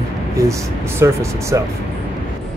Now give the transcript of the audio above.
Is the surface itself.